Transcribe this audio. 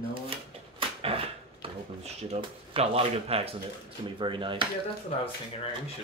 You know what? Open this shit up. It's got a lot of good packs in it. It's going to be very nice. Yeah, that's what I was thinking, right? We should.